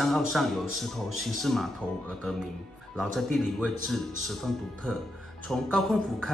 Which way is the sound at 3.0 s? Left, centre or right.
Centre.